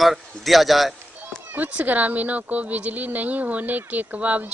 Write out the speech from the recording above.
दिया जाए। कुछ ग्रामीणों को बिजली नहीं होने के बावजूद।